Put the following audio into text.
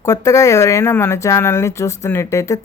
కొత్తగా ఎవరైనా మన ఛానల్ని చూస్తున్నట్టయితే.